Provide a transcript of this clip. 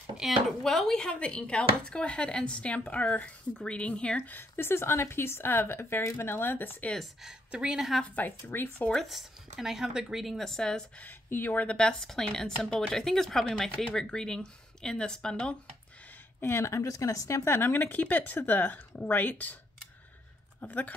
And while we have the ink out, let's go ahead and stamp our greeting here. This is on a piece of Very Vanilla. This is 3.5 by 3/4. And I have the greeting that says, "You're the best, plain and simple," which I think is probably my favorite greeting in this bundle. And I'm just going to stamp that, and I'm going to keep it to the right of the card.